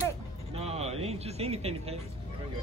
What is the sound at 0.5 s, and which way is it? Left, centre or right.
Speech, right.